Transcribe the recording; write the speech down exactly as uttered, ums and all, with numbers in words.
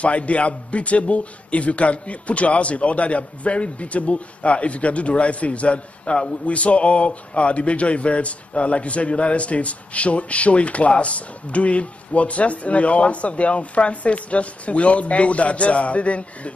They are beatable if you can put your house in order. They are very beatable uh, if you can do the right things. And uh, we, we saw all uh, the major events, uh, like you said, United States show, showing class, doing what we just in a all class of their own. Francis just took we all know it and she just that uh, didn't.